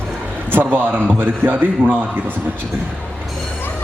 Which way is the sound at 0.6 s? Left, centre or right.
Right.